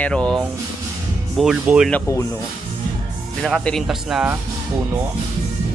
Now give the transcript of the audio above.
Merong buhol-buhol na puno. Pinakatirintas na puno.